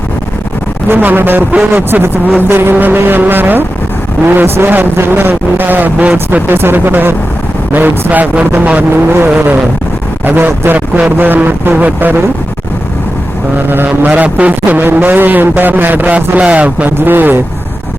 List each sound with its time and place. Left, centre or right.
0.9 s a man's voice: right
6.5 s a man's voice: right
8.9 s a man's voice: right
13.7 s a man's voice: right